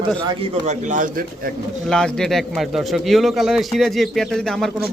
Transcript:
আগেই করবো আর কি, লাস্ট ডেট 1 মাস। লাস্ট ডেট 1 মাস। দর্শক, ইয়েলো কালারের সিরাজি এই পেয়ারটা যদি আমার কোনো